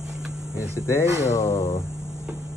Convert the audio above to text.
Yan si Teo.